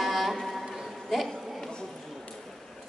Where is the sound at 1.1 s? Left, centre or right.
Centre.